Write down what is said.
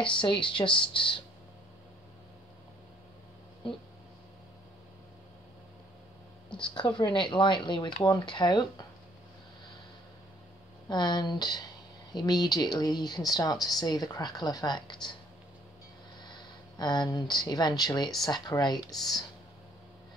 So it's just covering it lightly with one coat, and immediately you can start to see the crackle effect, and eventually it separates.